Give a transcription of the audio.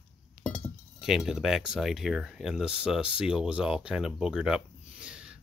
Came to the back side here, and this seal was all kind of boogered up.